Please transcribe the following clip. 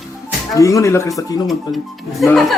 Giingon nila Kris Aquino magpalit. Na.